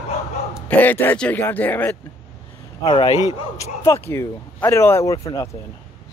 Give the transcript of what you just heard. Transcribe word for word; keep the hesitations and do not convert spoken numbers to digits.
Pay attention, goddammit! Alright, he, fuck you. I did all that work for nothing.